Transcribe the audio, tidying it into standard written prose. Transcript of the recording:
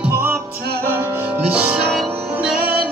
พบเธอและฉันนั้น